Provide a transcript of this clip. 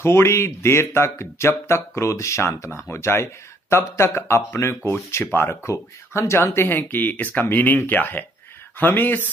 थोड़ी देर तक, जब तक क्रोध शांत ना हो जाए तब तक अपने को छिपा रखो। हम जानते हैं कि इसका मीनिंग क्या है। हमें।